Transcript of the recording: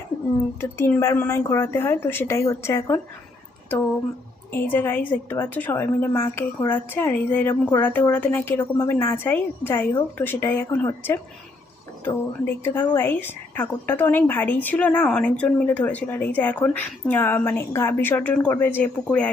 তো তিনবার মনে হয় ঘোরাতে হয়, তো সেটাই হচ্ছে এখন। তো এই যে গাইস দেখতে পাচ্ছ সবাই মিলে মাকে ঘোরাচ্ছে, আর এই যে এরকম ঘোরাতে ঘোরাতে নাকি এরকমভাবে নাচাই, যাই হোক, তো সেটাই এখন হচ্ছে। তো দেখতে থাকো গাইস, ঠাকুরটা তো অনেক ভারী ছিল না, অনেকজন মিলে ধরেছিল। আর এই যে এখন মানে গা বিসর্জন করবে যে পুকুরে।